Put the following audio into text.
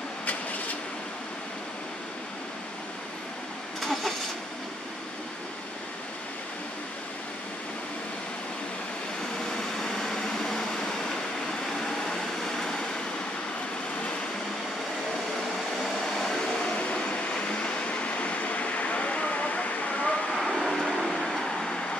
(no speech)